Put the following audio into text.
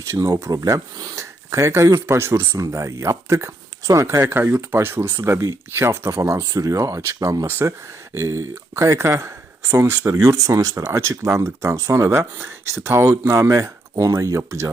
İçin no problem. KYK yurt başvurusunu da yaptık. Sonra KYK yurt başvurusu da bir 2 hafta falan sürüyor açıklanması. KYK sonuçları, yurt sonuçları açıklandıktan sonra da işte taahhütname onayı yapacağız.